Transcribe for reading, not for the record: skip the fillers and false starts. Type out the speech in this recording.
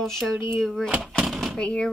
I'll show to you right here.